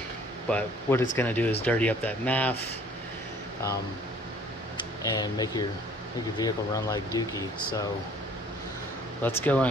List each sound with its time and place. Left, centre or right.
0.5 s speech: centre
5.1 s speech: centre
9.2 s speech: centre